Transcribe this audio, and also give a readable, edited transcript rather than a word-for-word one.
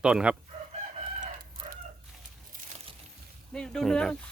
ต้นครับ นี่ดูเนื้อมัน